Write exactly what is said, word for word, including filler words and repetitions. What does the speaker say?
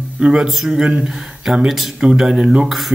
Überzügen, damit du deinen Look für